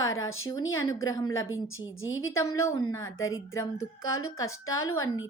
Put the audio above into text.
ద్వారా శివుని అనుగ్రహం లభించి జీవితంలో ఉన్న దరిద్రం, దుఃఖాలు, కష్టాలు అన్నీ.